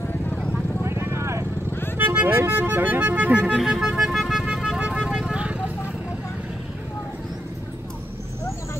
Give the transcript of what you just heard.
Đấy, chào nhé.